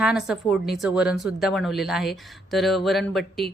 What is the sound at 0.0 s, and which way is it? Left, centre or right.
A woman's voice, centre.